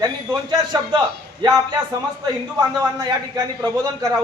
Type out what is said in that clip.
त्यांनी दोन चार शब्द या आपल्या समस्त हिंदू बांधवांना या ठिकाणी प्रबोधन करावं.